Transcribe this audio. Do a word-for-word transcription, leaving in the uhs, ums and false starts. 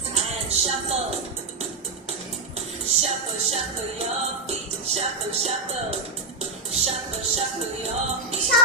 And shuffle. Shuffle, shuffle your feet. Shuffle, shuffle. Shuffle, shuffle your feet.